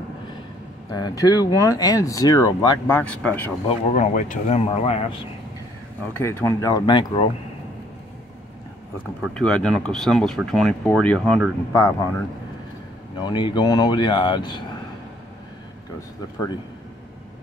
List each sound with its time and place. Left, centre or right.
0.8 s speech: centre
3.6 s speech: left
6.1 s speech: centre
9.2 s speech: centre
11.7 s speech: centre
13.2 s speech: centre